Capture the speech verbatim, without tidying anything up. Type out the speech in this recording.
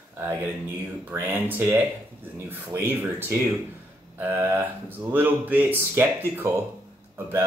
I got a new brand today. There's a new flavor too. Uh, I was a little bit skeptical about.